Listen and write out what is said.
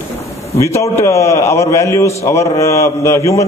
Without our values, our human.